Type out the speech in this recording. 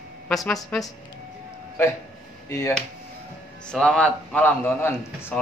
Mas, mas, mas. Iya. Selamat malam, teman-teman.